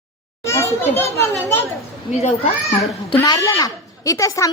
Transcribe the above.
मी जाऊ का? तू मारलं ना, इथंच थांब.